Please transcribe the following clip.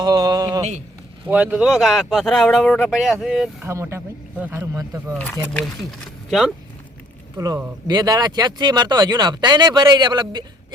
એમ નહીં. ઓય તો જો આ પથરા આવડા મોટા પડ્યા છે. હા મોટા ભાઈ, હારું મન તો ઘેર બોલશી. ચમ? પેલો બે દાડા થયા જ છે, મારે તો હજુ હપ્તાય નહીં ભરાઈ રહ્યા પેલા.